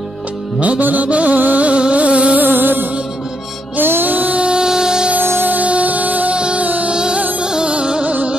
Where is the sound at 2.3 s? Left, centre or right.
Right.